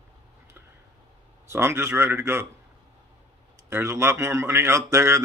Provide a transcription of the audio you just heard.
So I'm just ready to go. There's a lot more money out there.